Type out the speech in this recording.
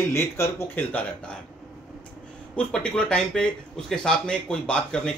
Late कर वो खेलता रहता है। उस पर्टिकुलर टाइम पे उसके साथ में कोई बात करने।